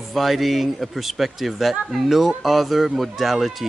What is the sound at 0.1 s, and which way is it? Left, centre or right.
Speech, centre.